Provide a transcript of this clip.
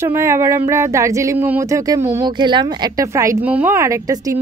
সময় আবার আমরা দার্জিলিং মোমো থেকে মোমো খেলাম, একটা ফ্রাইড মোমো আর একটা স্টিম।